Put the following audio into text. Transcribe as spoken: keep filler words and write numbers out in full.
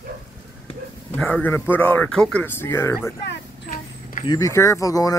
Now we're gonna put all our coconuts together, but you be careful going